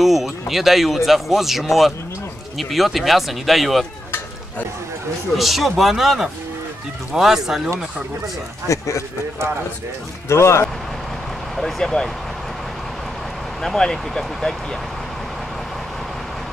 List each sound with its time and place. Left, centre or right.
0.0 s speech: centre
5.4 s speech: centre
8.6 s speech: left
10.2 s speech: left
11.5 s speech: centre
13.6 s speech: centre